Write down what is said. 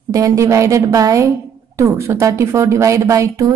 Then divided by 2. So 34 divided by 2